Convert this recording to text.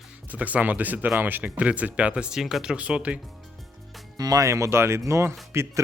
Це так само 10-рамочник, 35 стінка 300. Маємо далі дно під